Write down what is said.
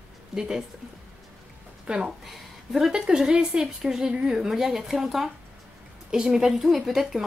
Déteste. Vraiment. Il faudrait peut-être que je réessaye puisque je l'ai lu Molière il y a très longtemps et j'aimais pas du tout, mais peut-être que